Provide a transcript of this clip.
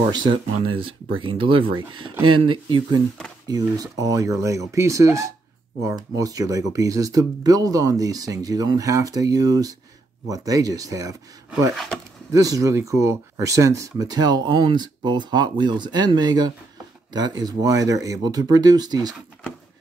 Or set one is bricking delivery. And you can use all your Lego pieces, or most of your Lego pieces, to build on these things. You don't have to use what they just have. But this is really cool. Or since Mattel owns both Hot Wheels and Mega, that is why they're able to produce these.